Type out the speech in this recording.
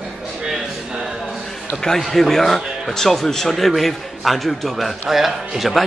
Okay, here we are at Soul Food Sunday with Andrew Dubber. Oh yeah. He's a bad